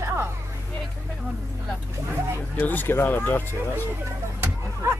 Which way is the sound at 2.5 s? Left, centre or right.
Left.